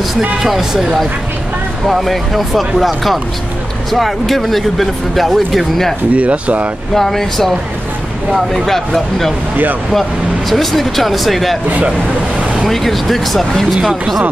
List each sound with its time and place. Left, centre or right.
0.4 s speech: centre
6.1 s speech: right
6.9 s speech: centre
8.6 s speech: centre
10.5 s speech: centre
12.6 s speech: centre